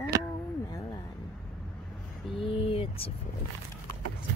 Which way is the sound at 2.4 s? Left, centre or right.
Left.